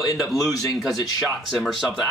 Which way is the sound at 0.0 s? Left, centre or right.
Left.